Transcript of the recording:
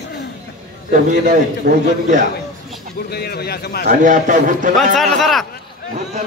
कमी नाही, मोजून घ्या. आणि आता पण साईडला सरा.